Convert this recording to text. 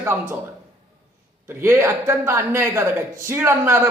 काम चालू आहे. तर हे अत्यंत अन्यायकारक आहे, चीड आणणारं.